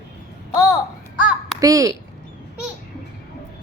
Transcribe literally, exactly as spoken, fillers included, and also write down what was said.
O. O. P. P.